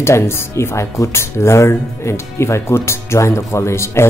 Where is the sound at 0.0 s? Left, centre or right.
Left.